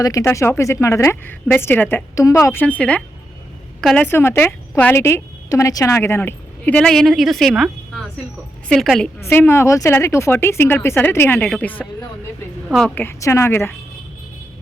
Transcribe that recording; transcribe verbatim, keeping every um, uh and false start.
ಅದಕ್ಕಿಂತ shop visit ಮಾಡಿದ್ರೆ best ಇರುತ್ತೆ. ತುಂಬ ಆಪ್ಷನ್ಸ್ ಇದೆ. ಕಲರ್ಸು ಮತ್ತು ಕ್ವಾಲಿಟಿ ತುಂಬಾ ಚೆನ್ನಾಗಿದೆ ನೋಡಿ. ಇದೆಲ್ಲ ಏನು ಇದು ಸೇಮಾ? ಹಾಂ, ಸಿಲ್ಕು. ಸಿಲ್ಕಲ್ಲಿ ಸೇಮ್. ಹೋಲ್ಸೇಲ್ ಆದರೆ two forty, single piece ಆದರೆ three hundred rupees. ಎಲ್ಲ ಒಂದೇ ಪ್ರೈಸ್. ಓಕೆ, ಚೆನ್ನಾಗಿದೆ.